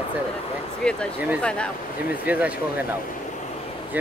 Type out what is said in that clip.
Celek, nie? Zwiedzać Hohenau. Idziemy zwiedzać Hohenau.